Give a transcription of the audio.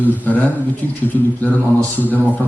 Ürperen, bütün kötülüklerin anası demokrat.